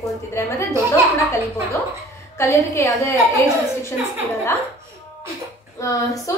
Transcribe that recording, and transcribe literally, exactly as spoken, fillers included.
ಅಂತಿದ್ರೆ, ಮತ್ತೆ ದೊಡ್ಡವ್ರು ಕೂಡ ಕಲಿಬೋದು. ಕಲಿಯೋದಕ್ಕೆ ಯಾವುದೇ ಏಜ್ ರಿಸ್ಟ್ರಿಕ್ಷನ್ಸ್ ಇರಲ್ಲ. ಸೊ.